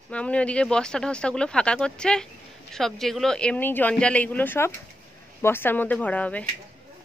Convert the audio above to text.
মামুনি ওদিকে বস্তা টস্তাগুলো ফাঁকা করছে, সব যেগুলো এমনি জঞ্জাল এইগুলো সব বস্তার মধ্যে ভরা হবে।